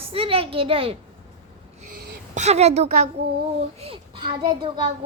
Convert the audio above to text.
쓰레기를 팔에도 가고 발에도 가고.